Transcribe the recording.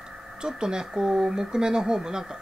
ちょっとね、こう木目の方もなんか。